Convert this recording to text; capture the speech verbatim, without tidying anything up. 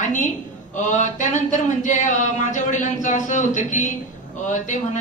आणि त्यानंतर म्हणजे माझ्या वडिलांचं असं होतं की ते म्हणाले.